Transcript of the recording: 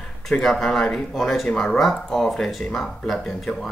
Trigger ဖမ်းလိုက်ပြီး on တဲ့အချိန်မှာ red off တဲ့အချိန်မှာ black ပြန်ဖြစ်သွား။